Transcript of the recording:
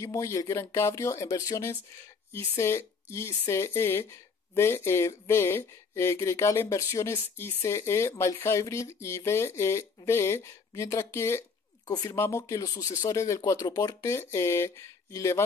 Y el Gran Cabrio en versiones ICE, BEV, Grecale en versiones ICE, Mild Hybrid y BEV, mientras que confirmamos que los sucesores del Quattroporte y Levante.